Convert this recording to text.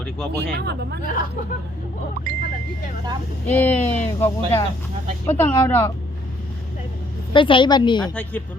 ดีกว่าบ่แห้งหรอก เอ้ขอบคุณค่ะ ไม่ต้องเอาดอก ไปใส่บัดนี้ ถ่ายคลิป